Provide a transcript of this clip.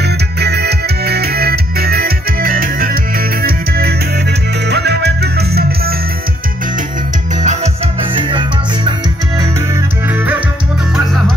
Quando eu entro no salão, a moçada se afasta, todo mundo faz a roda.